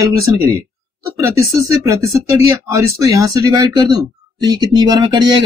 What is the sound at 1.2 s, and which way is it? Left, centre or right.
Speech, centre.